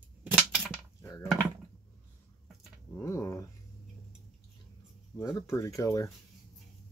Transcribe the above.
There we go. That a pretty color.